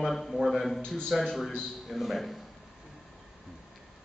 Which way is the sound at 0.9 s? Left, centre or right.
Centre.